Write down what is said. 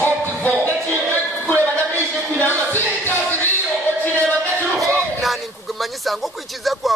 Hoped for. Ekintu kureba n'amaisho ekwine You see it as real. Okireeba nk'ekiriho. Nani nkumanyisa ngu okwikiriza kwawe.